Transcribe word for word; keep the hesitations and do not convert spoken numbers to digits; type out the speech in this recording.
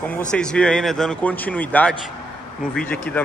Como vocês viram aí, né, dando continuidade no vídeo aqui da